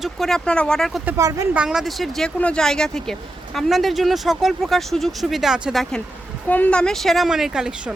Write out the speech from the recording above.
যোগাযোগ করে আপনারা অর্ডার করতে পারবেন বাংলাদেশের যে কোনো জায়গা থেকে। আপনাদের জন্য সকল প্রকার সুযোগ সুবিধা আছে। দেখেন, কম দামে সেরা মানের কালেকশন।